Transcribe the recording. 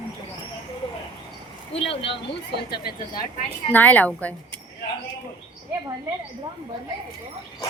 तू लावलं मग सोनचाफ्याचं झाड? नाही लावू काय. हे भरले, ड्रम भरले.